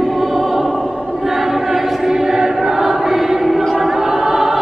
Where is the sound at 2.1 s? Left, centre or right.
Centre.